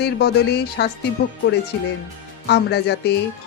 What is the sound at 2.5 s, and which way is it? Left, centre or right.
Speech, left.